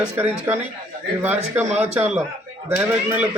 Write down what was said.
పురస్కరించుకొని ఈ వార్షిక మహోత్సవంలో దైవజ్ఞులు.